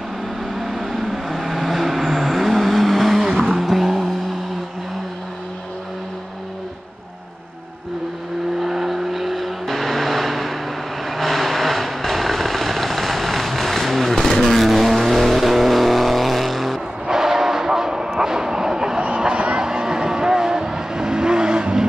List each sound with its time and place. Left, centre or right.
0.6 s vehicle: centre
8.5 s vehicle: centre
17.1 s a sound: centre